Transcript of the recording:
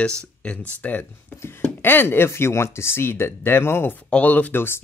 Instead. And if you want to see the demo of all of those